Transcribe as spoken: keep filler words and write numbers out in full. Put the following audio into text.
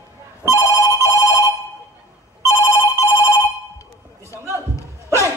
Shyamlal.